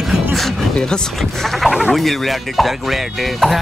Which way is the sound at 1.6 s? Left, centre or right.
Centre.